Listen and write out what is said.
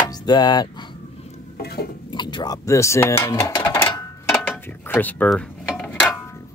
Use that. You can drop this in if you're crisper.